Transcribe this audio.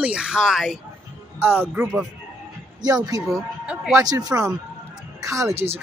High group of young people watching from colleges.